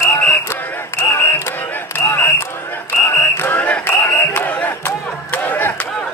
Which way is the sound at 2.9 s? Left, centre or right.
Left.